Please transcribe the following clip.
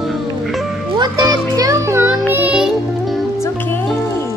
What did you do, Mommy? It's okay.